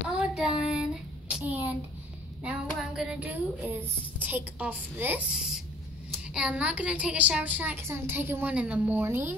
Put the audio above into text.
All done. And now what I'm gonna do is take off this. And I'm not gonna take a shower tonight because I'm taking one in the morning.